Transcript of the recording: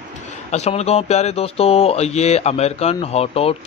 अस्सलाम वालेकुम प्यारे दोस्तों, ये अमेरिकन हॉटोट।